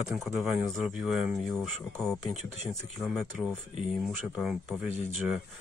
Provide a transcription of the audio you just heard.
Na tym kodowaniu zrobiłem już około 5000 km i muszę wam powiedzieć, że